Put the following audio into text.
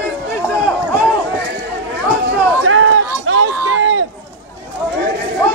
Los geht's!